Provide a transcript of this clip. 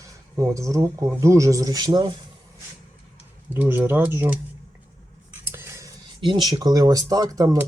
От, в руку. Дуже зручна. Дуже раджу. Інші, коли ось так там.